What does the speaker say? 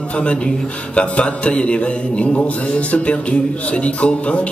Femme à nu, va pas tailler les veines, une gonzesse perdue, se dit copain.